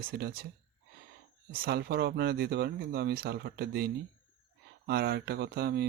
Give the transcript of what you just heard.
Acid আছে। সালফারও আপনারা দিতে পারেন, কিন্তু আমি সালফারটা দিইনি। আর আরেকটা কথা আমি